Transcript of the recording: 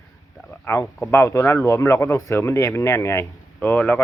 เอาก็เบ้าตัวนั้นหลวมเราก็ต้องเสริมมันดีให้มันแน่นไง เออเราก็